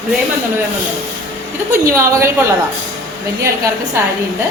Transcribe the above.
വേഗം വന്നോളൂ, വേഗം വന്നോളൂ. ഇത് കുഞ്ഞുവാവകൾക്കുള്ളതാണ്. വലിയ ആൾക്കാർക്ക് സാരി ഉണ്ട്.